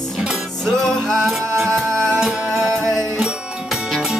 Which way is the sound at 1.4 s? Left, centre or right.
Right.